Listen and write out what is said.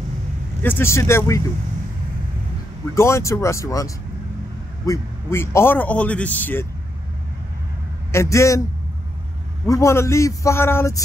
It's the shit that we do. We go into restaurants, we order all of this shit, and then we want to leave $5.